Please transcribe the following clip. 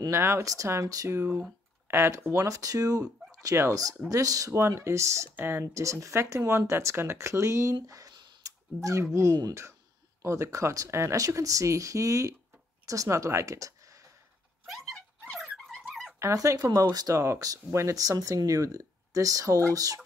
Now it's time to add one of two gels. This one is a disinfecting one that's gonna clean the wound or the cut. And as you can see, he does not like it. And I think for most dogs, when it's something new, this whole